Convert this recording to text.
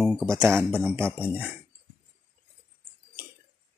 Nung kabataan pa ng papa niya.